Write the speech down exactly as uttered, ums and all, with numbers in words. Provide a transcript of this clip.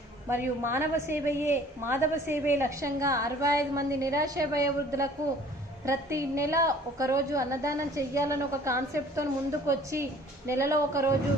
మరియు మానవ సేవయే మాధవ సేవే లక్ష్యంగా అరవై ఐదు మంది నిరాశ వయోవృద్ధులకు ప్రతి నెల ఒకరోజు అన్నదానం చెయ్యాలని ఒక కాన్సెప్ట్తో ముందుకొచ్చి నెలలో ఒకరోజు.